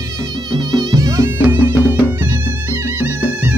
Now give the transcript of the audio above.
(no speech)